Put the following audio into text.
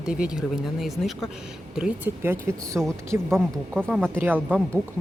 9 гривень. На неї знижка 35%. Бамбукова, матеріал бамбук.